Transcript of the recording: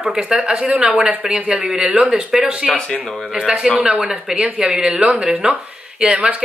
Porque ha sido una buena experiencia el vivir en Londres, pero sí está siendo una buena experiencia vivir en Londres, ¿no? Y además que